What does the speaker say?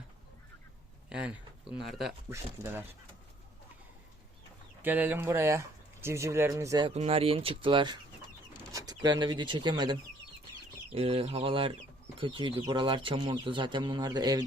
Yani bunlar da bu şekildeler. Gelelim buraya civcivlerimize. Bunlar yeni çıktılar. Çıktıklarında video çekemedim. Havalar kötüydü. Buralar çamurdu. Zaten bunlar da evde.